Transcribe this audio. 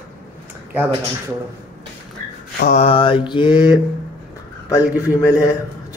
क्या बताऊँ, छोड़ो। ये पल की फ़ीमेल है।